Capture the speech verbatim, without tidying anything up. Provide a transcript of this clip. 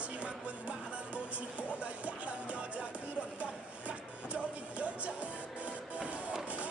하지만 웬만한 노출보다 야한 여자, 그런 감각적인 여자.